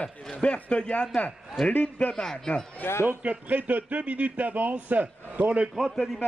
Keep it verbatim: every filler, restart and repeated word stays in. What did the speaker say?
Bert-Jan Lindeman. Donc près de deux minutes d'avance pour le grand animateur.